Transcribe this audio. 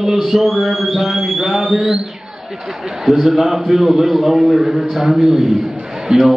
A little shorter every time you drive here? Does it not feel a little lonelier every time you leave? You know.